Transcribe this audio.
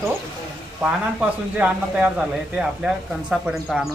तो पानांपासून जे अन्न तयार झालं आहे ते आपल्या कणसापर्यंत आणून.